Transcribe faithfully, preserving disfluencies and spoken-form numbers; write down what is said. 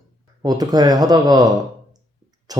어떻게 하다가.